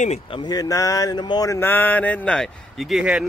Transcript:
Me. I'm here 9 in the morning, 9 at night. You get here at